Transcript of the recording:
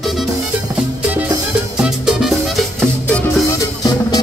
(no speech)